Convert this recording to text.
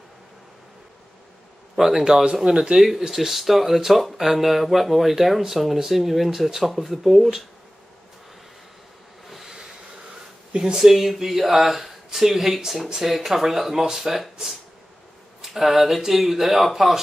Right then guys, what I'm going to do is just start at the top and work my way down. So I'm going to zoom you into the top of the board. You can see the two heat sinks here covering up the MOSFETs. They are